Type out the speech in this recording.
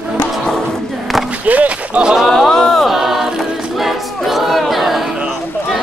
Get it? Oh! Let's go down.